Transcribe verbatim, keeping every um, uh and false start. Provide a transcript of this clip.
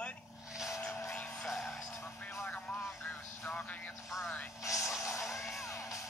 To be fast. I feel like a mongoose stalking its prey.